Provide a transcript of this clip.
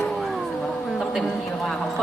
รู้สึกว่าต้องเต็มที่มากๆเพราะคน